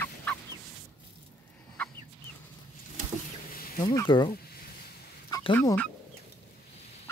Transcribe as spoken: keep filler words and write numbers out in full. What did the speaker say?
Come on, girl. Come on.